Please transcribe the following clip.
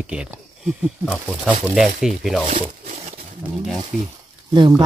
เกต เอาฝนข้างฝนแดงซี่พี่น้องฝน อันนี้แดงซี่ เริ่มบ